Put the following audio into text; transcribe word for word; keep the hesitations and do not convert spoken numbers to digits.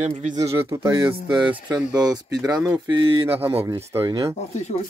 Wiem, widzę, że tutaj jest e, sprzęt do speedrunów i na hamowni stoi, nie? No w tej chwili.